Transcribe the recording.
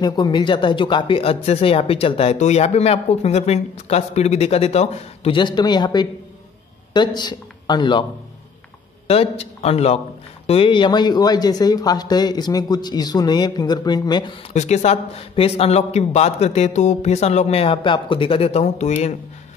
को मिल जाता है, जो काफ़ी अच्छे से यहाँ पे चलता है। तो यहाँ पे मैं आपको फिंगरप्रिंट का स्पीड भी दिखा देता हूँ। तो जस्ट मैं यहाँ पे touch unlock, touch unlock, तो ये MIUI जैसे ही फास्ट है, इसमें कुछ इशू नहीं है फिंगरप्रिंट में। उसके साथ फेस अनलॉक की बात करते हैं तो फेस अनलॉक मैं यहाँ पे आपको दिखा देता हूँ। तो ये